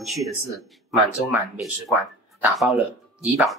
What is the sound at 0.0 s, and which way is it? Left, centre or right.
Speech, centre.